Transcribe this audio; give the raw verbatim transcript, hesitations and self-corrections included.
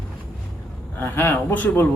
হ্যাঁ, অবশ্যই বলবো।